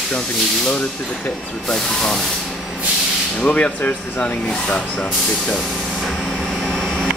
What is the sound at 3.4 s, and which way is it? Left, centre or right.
Speech, left.